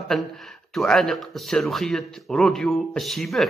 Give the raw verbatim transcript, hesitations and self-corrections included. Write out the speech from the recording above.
أن تعانق الصاروخية روديو الشباك.